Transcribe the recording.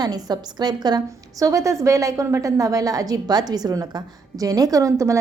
आणि सबस्क्राईब करा. सोबतच bell icon button दाबायला अजिबात विसरू नका, जेणेकरून तुम्हाला.